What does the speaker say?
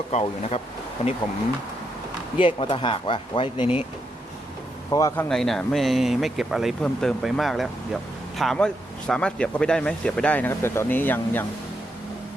เก่าอยู่นะครับตอนนี้ผม แยกมาต่างหากว่าไว้ในนี้ เพราะว่าข้างในน่ะไม่เก็บอะไรเพิ่มเติมไปมากแล้ว เดี๋ยวถามว่าสามารถเสียบเข้าไปได้ไหมเสียบไปได้นะครับ แต่ตอนนี้ยัง